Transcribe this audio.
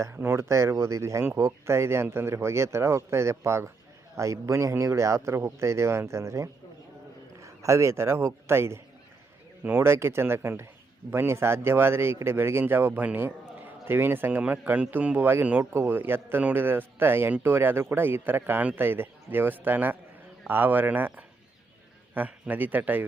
ನೋಡ್ತಾ ಇರ್ಬೋದು ಇಲ್ಲಿ ಹೆಂಗೆ ಹೋಗ್ತಾ ಇದೆ ಅಂತಂದರೆ ಹೊಗೆ ಥರ ಹೋಗ್ತಾ ಇದೆ ಪಾಗ್. ಆ ಇಬ್ಬನಿ ಹನಿಗಳು ಯಾವ ಥರ ಹೋಗ್ತಾ ಇದ್ದಾವೆ ಅಂತಂದರೆ ಹವೆ ಥರ ಹೋಗ್ತಾ ಇದೆ. ನೋಡೋಕ್ಕೆ ಚಂದ ಕಣ್ರಿ. ಬನ್ನಿ, ಸಾಧ್ಯವಾದರೆ ಈ ಕಡೆ ಬೆಳಗಿನ ಜಾವ ಬನ್ನಿ, ತ್ರಿವೇಣಿ ಸಂಗಮನ ಕಣ್ತುಂಬವಾಗಿ ನೋಡ್ಕೋಬೋದು. ಎತ್ತ ನೋಡಿದಷ್ಟ 8:30 ಆದರೂ ಕೂಡ ಈ ಥರ ಕಾಣ್ತಾ ಇದೆ ದೇವಸ್ಥಾನ ಆವರಣ, ನದಿ ತಟ.